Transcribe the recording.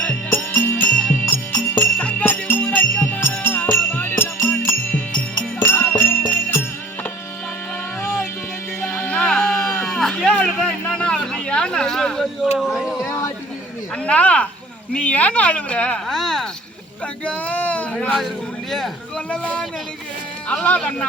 சங்கதி உரைக்க மன வாடின மணி. அண்ணா, நீ ஏன் அழுத? என்னண்ணா அழுது? ஏன்னா அண்ணா, நீ ஏன் அழுவுற? தங்கா, கொல்லலாம் நினைக்கிறேன். அல்லாத அண்ணா.